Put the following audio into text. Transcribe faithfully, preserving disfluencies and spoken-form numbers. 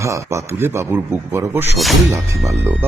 পা তুলে বাবুর বুক বরাবর সজোরে লাথি মারল।